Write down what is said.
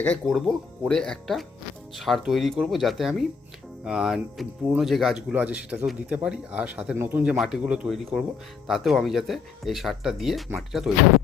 জায়গায় করব, করে একটা সার তৈরি করব, যাতে আমি পুরনো যে গাছগুলো আছে সেটাতেও দিতে পারি, আর সাথে নতুন যে মাটিগুলো তৈরি করব তাতেও আমি যাতে এই সারটা দিয়ে মাটিটা তৈরি করি।